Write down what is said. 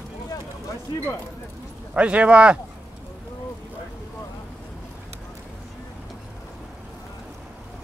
Спасибо. Спасибо.